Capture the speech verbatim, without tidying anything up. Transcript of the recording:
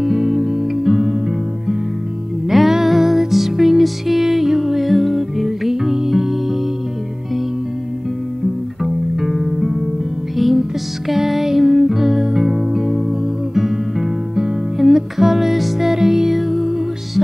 And now that spring is here, you will be leaving. Paint the sky in blue and the colors that are you.